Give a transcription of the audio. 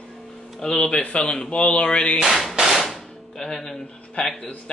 A little bit fell in the bowl already. Go ahead and pack this